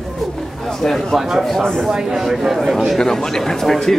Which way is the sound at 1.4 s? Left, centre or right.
Centre.